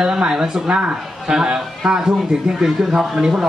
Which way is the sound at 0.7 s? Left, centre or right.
Right.